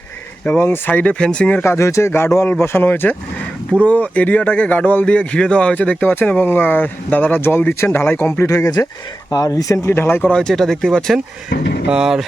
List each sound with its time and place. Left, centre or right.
0.6 s speech: left
1.2 s speech: centre
1.6 s speech: left
7.8 s speech: left
8.4 s speech: left
9.3 s speech: left
9.8 s speech: left
10.3 s speech: centre
11.9 s speech: centre